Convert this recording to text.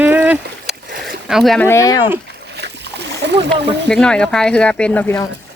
เอาเหือมาแล้ว เด็กหน่อยก็พายเหือเป็นเนาะพี่น้อง